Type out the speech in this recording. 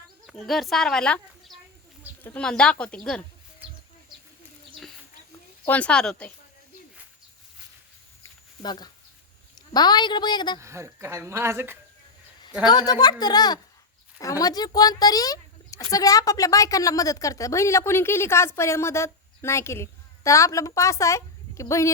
घर सारवायला. तर तुम्हाला दाखवते घर कोण सारवतंय. बघा भावा, इकडे बघ एकदा. अरे काय माझं? कौतुक वाटतं र. म्हणजे कोणतरी सगळे आपापल्या बायकांना मदत करतात. बहिणीला कोणी केली का आजपर्यंत मदत? नाही केली. तर आपला बाप्पा असा आहे की बहिणी.